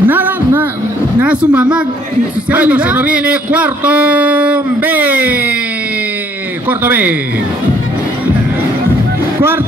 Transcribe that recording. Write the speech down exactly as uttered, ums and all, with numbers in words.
Nada, nada, nada, su mamá. Bueno, se nos viene cuarto B. Cuarto B. Cuarto.